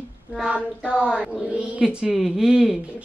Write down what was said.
Ngamtawn ui. Kici hi.